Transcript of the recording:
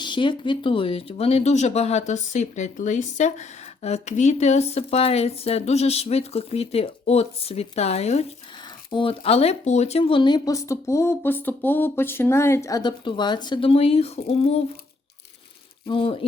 Ще квітують. Вони дуже багато сиплять листя, квіти осипаються, дуже швидко квіти отцвітають. От, але потім вони поступово-поступово починають адаптуватися до моїх умов. Ну,